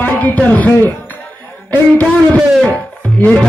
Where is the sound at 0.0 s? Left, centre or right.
Left.